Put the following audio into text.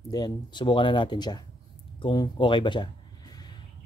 Then, subukan na natin siya kung okay ba siya.